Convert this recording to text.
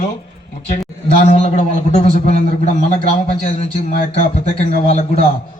ముఖ్యంగా దానివల్ల కూడా వాళ్ళ కుటుంబ సభ్యులందరూ కూడా మన గ్రామ పంచాయతీ నుంచి మా యొక్క ప్రత్యేకంగా వాళ్ళకు కూడా.